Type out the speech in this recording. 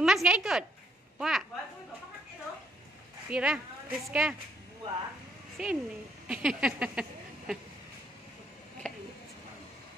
Mas nggak ikut? Wah. Pira, Rizka. Sini.